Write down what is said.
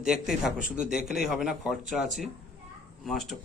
দেখতেই থাকো, শুধু দেখলেই হবে না, খরচা আছে মাছটা।